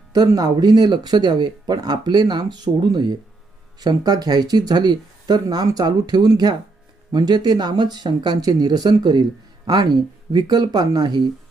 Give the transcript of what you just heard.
तर नावडीने लक्ष द्यावे, पण आपले नाम सोडू नये. शंका घ्यायचीच झाली तर नाम चालू ठेवून घ्या, म्हणजे ते नामच शंकांचे निरसन करील आणि विकल्पांनाही.